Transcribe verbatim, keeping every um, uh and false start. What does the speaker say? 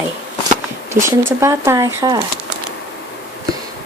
ดิฉันจะบ้าตายค่ะ